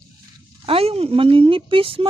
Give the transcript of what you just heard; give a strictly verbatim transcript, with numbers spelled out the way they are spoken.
Ay, yung maninipis.